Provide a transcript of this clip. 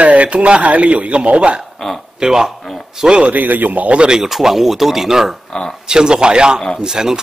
在中南海里有一个毛办，对吧？所有这个有毛的这个出版物都得那儿签字画押，你才能。